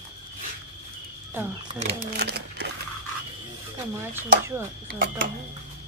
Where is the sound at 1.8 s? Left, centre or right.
Right.